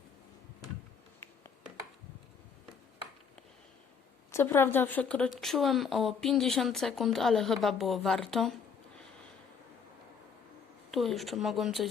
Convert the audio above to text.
Co prawda przekroczyłem o 50 sekund, ale chyba było warto. Tu jeszcze mogłem coś